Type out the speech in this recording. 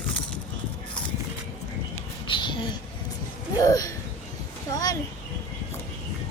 ชน